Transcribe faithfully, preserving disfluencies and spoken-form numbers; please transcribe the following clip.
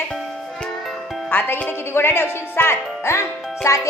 आता इथे किती गोट्या ठेवशील? सात. हा, सात.